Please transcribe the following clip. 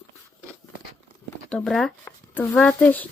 Dobra.